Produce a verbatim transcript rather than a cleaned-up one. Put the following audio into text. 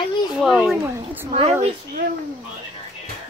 Whoa. Miley's ruining it. Miley's ruining it.